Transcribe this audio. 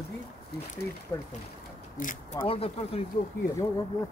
Is three person. All the person is go here. Your.